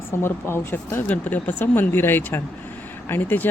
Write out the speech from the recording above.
समोर पाहू शकता गणपती बाप्पाचं मंदिर आहे छान आणि त्याच्या.